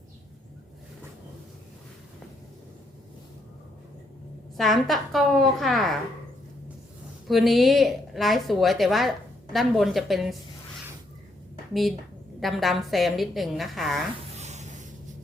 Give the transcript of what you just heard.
สามตะกอค่ะ ผืนนี้ลายสวยแต่ว่าด้านบนจะเป็น มีดำๆแซมนิดหนึ่งนะคะ